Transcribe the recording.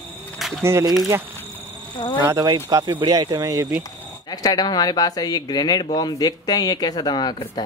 इतनी चलेगी क्या? हाँ तो भाई काफ़ी बढ़िया आइटम है ये भी। नेक्स्ट आइटम हमारे पास है ये ग्रेनेड बॉम्ब, देखते हैं ये कैसा धमाका करता है।